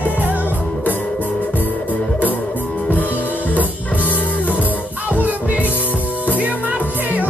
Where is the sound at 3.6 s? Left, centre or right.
Left.